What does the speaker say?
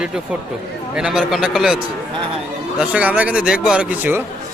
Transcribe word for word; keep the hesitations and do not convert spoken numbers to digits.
Two four two এই নাম্বারে contact করলে হচ্ছে। হ্যাঁ হ্যাঁ। দর্শক, আমরা কিন্তু দেখবো আরো কিছু।